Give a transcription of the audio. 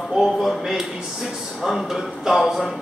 Over maybe 600,000.